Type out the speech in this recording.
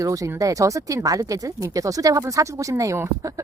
들어오시는데 저스틴 마르케즈 님께서 수제 화분 사주고 싶네요.